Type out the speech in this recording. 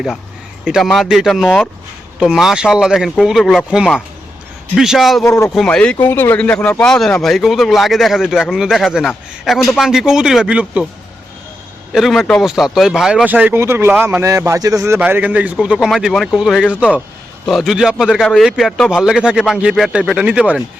এটা মা দিয়ে এটা নর। তো মাশাআল্লাহ দেখেন কবুতরগুলো খোমা, বিশাল বড় বড় খোমা। এই কবুতরগুলো কিন্তু এখন আর পাওয়া যায় না ভাই। এই কবুতরগুলো আগে দেখা যেত, এখন কিন্তু দেখা যায় না। এখন তো পাঙ্খি কবুতরই ভাই বিলুপ্ত, এরকম একটা অবস্থা। তো এই ভাইয়ের বাসায় এই কবুতরগুলা মানে ভাই চাইতেছে যে ভাইয়ের এখান থেকে কিছু কবুতর কমাই দিব, অনেক কবুতর হয়ে গেছে তো। তো যদি আপনাদের কারো এই পেয়ারটাও ভালো লেগে থাকে পাঙ্খি, এই পেয়ারটা নিতে পারেন।